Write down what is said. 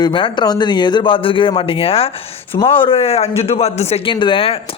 மேட்ரை வந்து நீங்கள் எதிர்பார்த்துருக்கவே மாட்டீங்க. சும்மா ஒரு 5 to 10 second தான்.